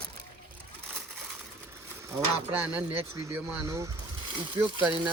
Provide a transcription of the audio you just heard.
હવે આપણે આના નેક્સ્ટ વિડીયોમાં આનો ઉપયોગ કરીને.